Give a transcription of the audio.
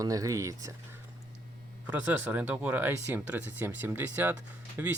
Не гріється. Процесор Intel Core i7 3770,